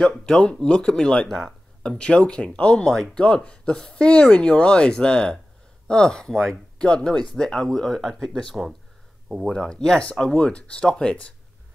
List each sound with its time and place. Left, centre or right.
0.0 s speech: centre
2.8 s speech: centre
9.5 s speech: centre